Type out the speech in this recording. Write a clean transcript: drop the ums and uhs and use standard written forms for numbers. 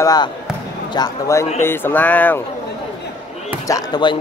បាទចាក់ទៅវិញពីសំណាងចាក់ទៅវិញ។